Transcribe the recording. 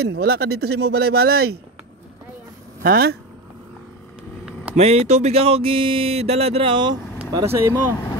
Wala ka dito sa imo balay-balay. Ha? May tubig ako gidala dra oh, para sa imo.